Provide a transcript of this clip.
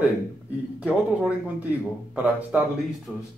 Y que otros oren contigo para estar listos.